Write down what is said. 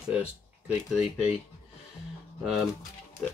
First Creeper EP.